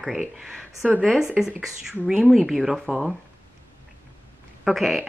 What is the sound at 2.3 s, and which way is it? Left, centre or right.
Speech, centre.